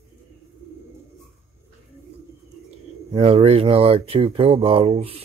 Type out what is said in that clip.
Now the reason I like two pill bottles